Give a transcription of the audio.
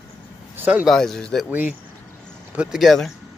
Sun visors that we put together.